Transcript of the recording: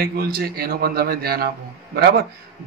Molecule છે એનું પણ તમે ધ્યાન આપો, બરાબર?